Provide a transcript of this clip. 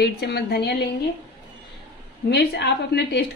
1.5 चम्मच धनिया लेंगे। मिर्च आप अपने टेस्ट।